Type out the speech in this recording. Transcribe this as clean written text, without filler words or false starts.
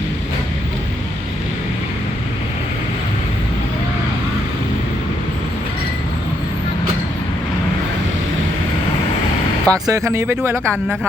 ฝากเซอร์คันนี้ไปด้วยแล้วกันนะครับ